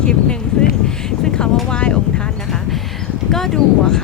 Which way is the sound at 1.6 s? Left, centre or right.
Left.